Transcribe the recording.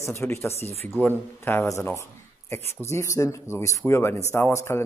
Natürlich, dass diese Figuren teilweise noch exklusiv sind, so wie es früher bei den Star Wars Kalendern.